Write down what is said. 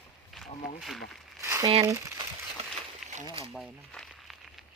เอามองสิบ่ แมน เอาใบนะ